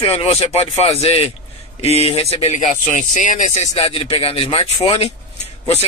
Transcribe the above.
Onde você pode fazer e receber ligações sem a necessidade de pegar no smartphone. Você